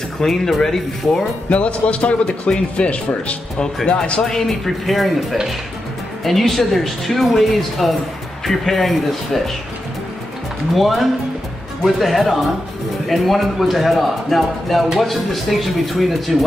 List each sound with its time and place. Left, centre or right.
0.2 s speech: centre
1.5 s speech: left
4.2 s speech: centre
10.7 s speech: centre